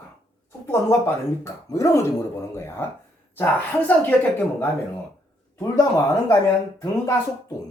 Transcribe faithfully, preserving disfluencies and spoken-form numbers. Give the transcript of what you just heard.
속도가 누가 빠릅니까? 뭐 이런 문제 물어보는 거야. 자, 항상 기억할 게 뭔가 하면은 둘 다 뭐 하는가 하면 등가속도.